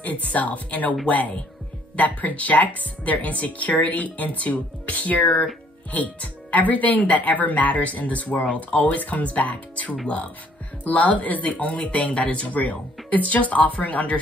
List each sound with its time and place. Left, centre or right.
0.0 s speech: left